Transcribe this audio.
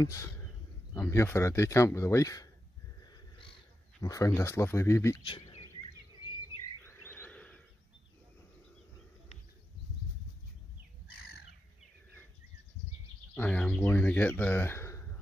I'm here for a day camp with the wife. We found this lovely wee beach. I am going to get the